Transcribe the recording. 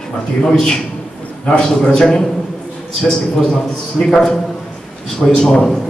Martinović, naš sugrađanin, svetski poznat slikar s kojim smo